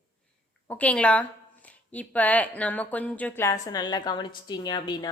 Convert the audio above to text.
ஓகேங்களா? இப்போ நம்ம கொஞ்சம் கிளாஸை நல்லா கவனிச்சிட்டிங்க அப்படின்னா.